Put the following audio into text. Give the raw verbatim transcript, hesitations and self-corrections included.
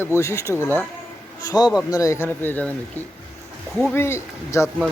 বৈশিষ্ট্যগুলা সব আপনারা এখানে পেয়ে যাবেন আর কি। খুবই জাতমান।